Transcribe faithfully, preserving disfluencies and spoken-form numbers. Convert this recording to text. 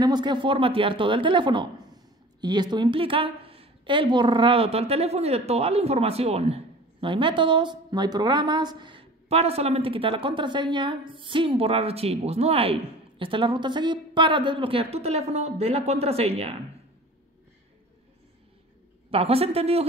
Tenemos que formatear todo el teléfono. Y esto implica el borrado de todo el teléfono y de toda la información. No hay métodos, no hay programas para solamente quitar la contraseña sin borrar archivos. No hay. Esta es la ruta a seguir para desbloquear tu teléfono de la contraseña. Bajo ese entendido.